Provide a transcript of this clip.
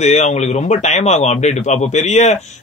அவங்களுக்கு ரொம்ப டைம் ஆகும் அப்டேட். அப்போ பெரிய